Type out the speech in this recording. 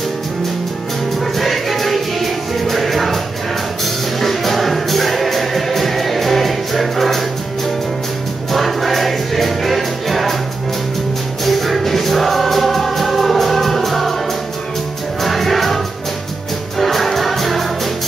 We're taking the easy way out now. She was a day tripper, one-way ticket, yeah. It took me so long to find out.